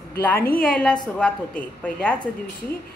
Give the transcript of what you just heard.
ग्लानी यायला सुरुवात होते. पहिल्याच दिवशी.